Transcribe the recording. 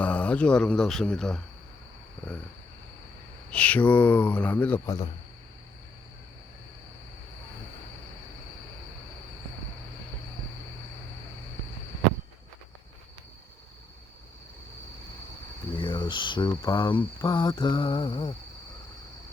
아주 아름답습니다. 시원합니다, 바다. 여수 밤바다.